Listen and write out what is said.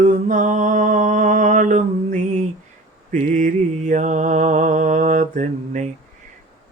നാളും നീ പിരിയാതെന്നെ.